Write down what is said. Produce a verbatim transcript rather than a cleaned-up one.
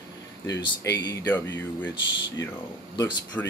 There's A E W, which, you know, looks pretty